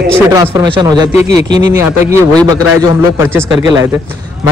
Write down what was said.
अच्छी ट्रांसफॉर्मेशन हो जाती है कि यकीन ही नहीं आता कि ये वही बकरा है जो हम लोग परचेस करके लाए थे।